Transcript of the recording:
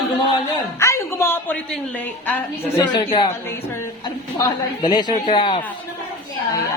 Gumawa niyan. Ay, yung gumawa po rito yung si Sir Laser Craft. Laser, anong pangalan? The Laser Craft.